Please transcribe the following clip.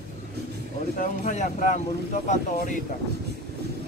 Ahorita vamos allá Rambo, un tocato ahorita.